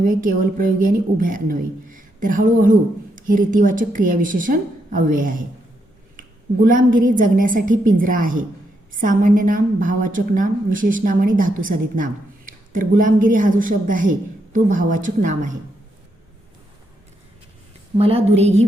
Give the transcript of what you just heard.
केवल प्रयोगी आणि उभयान्वयी. तर हळूहळू हे रीतिवाचक क्रियाविशेषण अव्यय आहे. गुलामगिरी जगण्यासाठी पिंजरा आहे. सामान्य नाम, भाववाचक नाम, विशेष नाम आणि धातुसाधित नाम. तर गुलामगिरी हा जो शब्द आहे तो भाववाचक नाम आहे. मला दुरेघी.